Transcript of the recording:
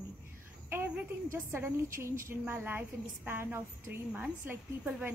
Everything just suddenly changed in my life in the span of 3 months. Like, people were